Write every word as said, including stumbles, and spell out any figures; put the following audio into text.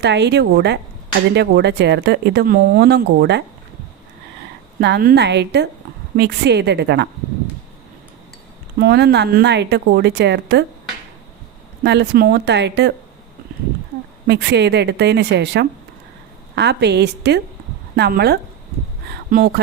തൈര് കൂടെ അതിന്റെ കൂടെ ചേർത്ത് ഇത് മൂന്നും കൂടെ നന്നായിട്ട് മിക്സ് ചെയ്തെടുക്കണം. മൂന്നും നന്നായിട്ട് കൂടി ചേർത്ത് നല്ല സ്മൂത്തായിട്ട് മിക്സ് ചെയ്തെടുത്തതിന് ശേഷം ആ പേസ്റ്റ് നമ്മൾ മുഖ.